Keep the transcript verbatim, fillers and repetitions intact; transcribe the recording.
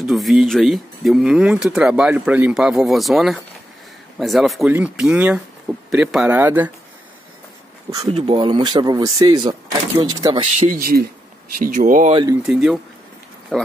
Do vídeo aí, deu muito trabalho para limpar a vovozona, mas ela ficou limpinha, ficou preparada. Ficou show de bola. Vou mostrar para vocês, ó, aqui onde que tava cheio de, cheio de óleo, entendeu? Aquela